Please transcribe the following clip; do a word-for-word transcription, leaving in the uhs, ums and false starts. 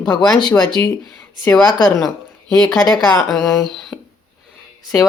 भगवान शिवाची सेवा करणं हे एखाद्या का सेवा.